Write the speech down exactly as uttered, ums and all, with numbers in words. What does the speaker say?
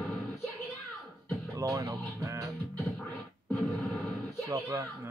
Check it out! Line up, nah. Slopper, no.